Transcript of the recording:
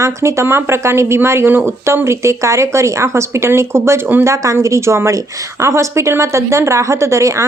આંખની તમામ પ્રકારની બીમારીઓનું ઉત્તમ રીતે કાર્ય કરી આ હોસ્પિટલની ખૂબ જ ઉમદા કામગીરી જોવા મળી. આ હોસ્પિટલમાં તદ્દન રાહત દરે.